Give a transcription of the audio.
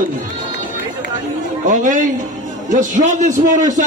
Okay? Let's drop this motorcycle.